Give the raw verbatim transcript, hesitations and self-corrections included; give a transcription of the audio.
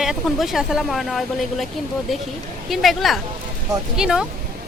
এতক্ষণ বসে আসলাম, আর নয় বলে এগুলো কিনবো, দেখি কিনবা এগুলা কিনো।